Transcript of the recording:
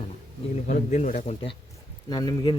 ಈಗ ನೀವು ಹೊಲಕ್ಕೆ ದಿನ ನೋಡಕ್ಕೆ ಹೊಂಟೆ ನಾನು ನಿಮ್ಗೇನು.